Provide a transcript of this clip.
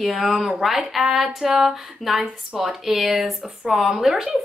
Right at ninth spot is from Libertine.